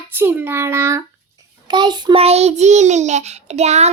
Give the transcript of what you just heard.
ചിന്നാടാ guys, മൈജിയിലില്ലേ രാവിലെ.